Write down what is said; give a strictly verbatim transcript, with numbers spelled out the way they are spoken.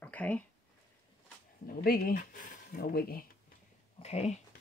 Okay? No biggie. No biggie. Okay?